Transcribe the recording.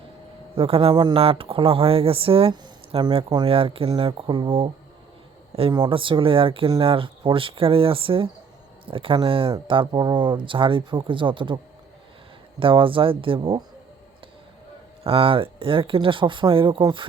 ওখানে আমার নাট খোলা হয়ে গেছে, আমি এখন এয়ার ক্লিনার খুলবো। এই মোটরসাইকেলের এয়ার ক্লিনার পরিষ্কারই আছে এখানে, তারপরও ঝাড়ি ফুঁকে যতটুকু দেওয়া যায় দেব। আর এয়ার ক্লিনার সবসময় এরকম।